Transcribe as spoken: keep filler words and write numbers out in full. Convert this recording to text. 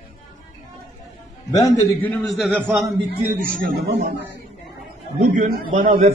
Ben dedi günümüzde vefanın bittiğini düşünüyordum ama bugün bana vefa